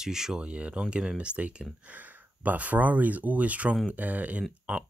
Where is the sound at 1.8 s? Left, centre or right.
Right.